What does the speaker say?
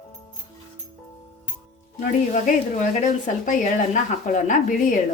ನೋಡಿ, ಇವಾಗ ಇದ್ರ ಒಳಗಡೆ ಒಂದು ಸ್ವಲ್ಪ ಎಳ್ಳನ್ನು ಹಾಕೊಳ್ಳೋಣ, ಬಿಳಿ ಎಳ್ಳು.